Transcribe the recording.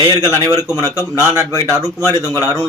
நேயர்கள் அனைவருக்கும் வணக்கம். நான் அட்வொகேட் அருண்குமார். இது உங்கள் அருண்.